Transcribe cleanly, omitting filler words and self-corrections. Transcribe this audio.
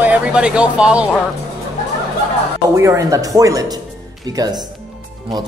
Everybody go follow her. We are in the toilet because, well,